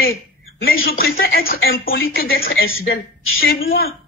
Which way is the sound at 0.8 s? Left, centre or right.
Left.